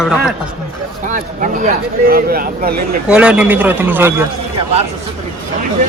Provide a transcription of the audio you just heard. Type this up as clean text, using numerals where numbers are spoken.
આપણા કપાસમાં. ક્વોલિટી મિત્રો તમે જોઈ લો.